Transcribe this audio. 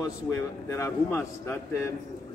There are rumors that